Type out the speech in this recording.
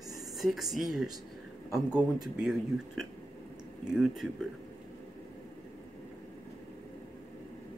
6 years, I'm going to be a YouTuber.